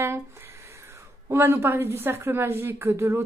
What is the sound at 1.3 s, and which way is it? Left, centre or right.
A woman's voice, right.